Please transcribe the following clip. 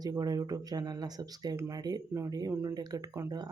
Gowda YouTube ಚಾನಲ್ನ subscribe ಮಾಡಿ. ನೋಡಿ, ಉಂಡುಂಡೆ ಕಟ್ಕೊಂಡು.